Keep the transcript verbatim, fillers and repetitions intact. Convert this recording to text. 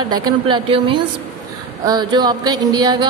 Deccan Plateau means जो आपका India का।